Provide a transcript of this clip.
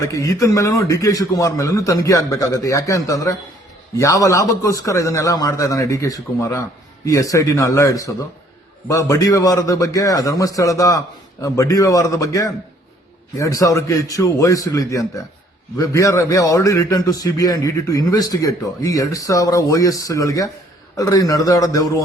ಈತನ ಮೇಲೂ ಡಿಕೆ ಶಿವಕುಮಾರ್ ಮೇಲೂ ತನಿಖೆ ಆಗ್ಬೇಕಾಗತ್ತೆ. ಯಾಕೆ ಅಂತಂದ್ರೆ ಯಾವ ಲಾಭಕ್ಕೋಸ್ಕರ ಇದನ್ನೆಲ್ಲ ಮಾಡ್ತಾ ಇದ್ದಾನೆ ಡಿಕೆ ಶಿವಕುಮಾರ, ಈ ಎಸ್ಐಟಿನ ಹಳ್ಳ ಹಿಡಿಸೋದು? ಬಡ್ಡಿ ವ್ಯವಹಾರದ ಬಗ್ಗೆ, ಧರ್ಮಸ್ಥಳದ ಬಡ್ಡಿ ವ್ಯವಹಾರದ ಬಗ್ಗೆ 2000ಕ್ಕೆ ಹೆಚ್ಚು ಓಎಸ್ಗಳಿದೆಯಂತೆ. We have already written to CBI and ED to investigate. ಈ 2000 ಓಎಸ್ ಗಳಿಗೆ ಅಲ್ರಿ ನಡೆದಾಡ ದೇವರು.